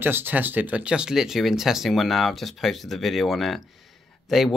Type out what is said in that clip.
I've just literally been testing one now. I've just posted the video on it. They